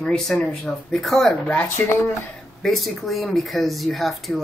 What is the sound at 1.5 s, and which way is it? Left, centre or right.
Speech, left.